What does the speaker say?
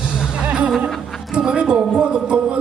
เอ้าทำไมไม่บอกพ่อตรงๆว่า